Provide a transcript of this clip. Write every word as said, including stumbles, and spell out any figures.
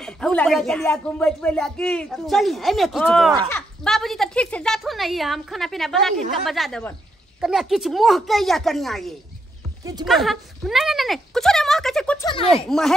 फूल लगा चलिया घुमबै ला की तू चली एमे किछ। अच्छा बाबूजी त ठीक से जाथो नहीं, हम खाना पीना बना के हिनका बजा देबन। कन्या किछ मोह कैया कन्या ये किछ नहीं नहीं नहीं कुछो नहीं मोह के छै, कुछो नहीं।